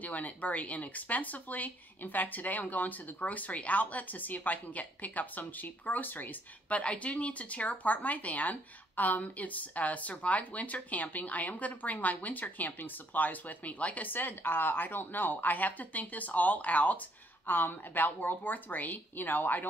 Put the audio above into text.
Doing it very inexpensively. In fact, today I'm going to the grocery outlet to see if I can pick up some cheap groceries. But I do need to tear apart my van. It's survived winter camping. I am going to bring my winter camping supplies with me. Like I said, I don't know. I have to think this all out about World War III. You know, I don't